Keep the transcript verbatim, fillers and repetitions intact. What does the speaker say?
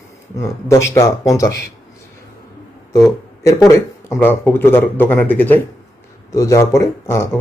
দশটা পঞ্চাশ। তো এরপরে আমরা পবিত্রদার দোকানের দিকে যাই। তো যাওয়ার পরে।